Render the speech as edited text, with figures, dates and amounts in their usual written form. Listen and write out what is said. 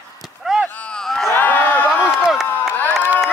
Terus. Bagus, Coach.